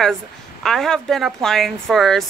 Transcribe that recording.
Because I have been applying for